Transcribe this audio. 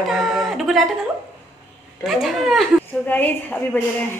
टाटा करो। So guys अभी बज रहे हैं।